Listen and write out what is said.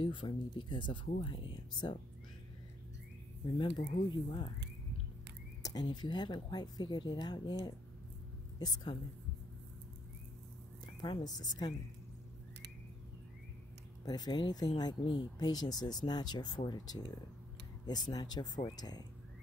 Do for me because of who I am. So remember who you are. And if you haven't quite figured it out yet, it's coming. I promise it's coming. But if you're anything like me, patience is not your fortitude. It's not your forte.